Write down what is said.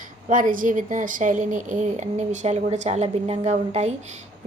వారి జీవిత శైలిని అన్ని విషయాలు కూడా చాలా భిన్నంగా ఉంటాయి.